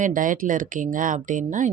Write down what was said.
டயட்டில் இருக்கீங்க அப்படின்னா.